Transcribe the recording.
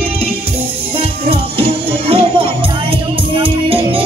บางครอบครัวเขาบอกไป